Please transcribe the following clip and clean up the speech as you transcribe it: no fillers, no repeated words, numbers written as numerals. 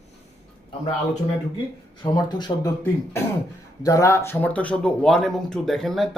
আমরা আলোচনায় ঢুকি। সমার্থক শব্দ 3। যারা সমার্থক শব্দ 1 এবং 2 দেখেন নাই।